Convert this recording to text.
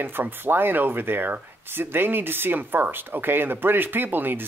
From flying over there. They need to see him first, okay? And the British people need to